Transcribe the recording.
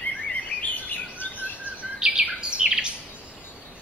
(no speech)